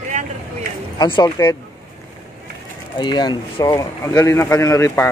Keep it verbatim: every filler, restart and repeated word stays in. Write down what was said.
three hundred po yan. Unsalted. Ayan. So, ang galing ng kanilang repack.